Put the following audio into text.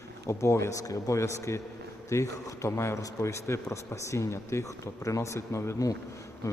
Обов'язки тих, хто має розповісти про спасіння, тих, хто приносить новину.